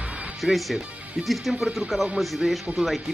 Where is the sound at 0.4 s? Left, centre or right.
Centre.